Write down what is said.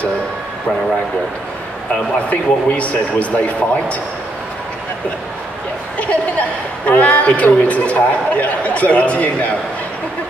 Brenna Rangott. I think what we said was they fight. Or the Druids attack. Yeah, it's over to you now.